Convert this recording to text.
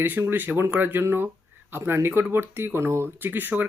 মেডিসিনগুলি সেবন করার জন্য আপনার নিকটবর্তী কোনো চিকিৎসকের।